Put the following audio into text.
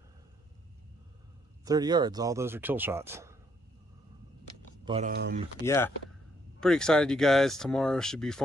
30 yards, all those are kill shots. But yeah, pretty excited, you guys. Tomorrow should be fun.